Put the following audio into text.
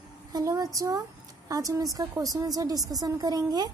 Hello बच्चों, आज हम इसका question answer discussion करेंगे।